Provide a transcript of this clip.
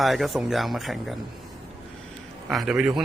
ก็ส่งยางมาแข่งกัน อ่ะเดี๋ยวไปดูข้าง